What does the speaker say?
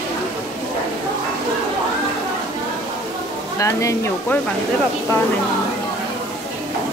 나는 요걸 만들었다는.